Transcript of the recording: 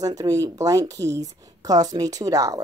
3 blank keys cost me $2.